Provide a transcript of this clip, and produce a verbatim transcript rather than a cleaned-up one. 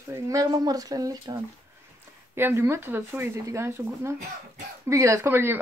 Deswegen, Mary, mach mal das kleine Licht an. Wir haben die Mütze dazu, ihr seht die gar nicht so gut, ne? Wie gesagt, es kommt.